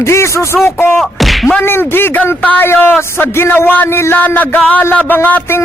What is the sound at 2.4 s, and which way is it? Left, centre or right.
A man's voice, left.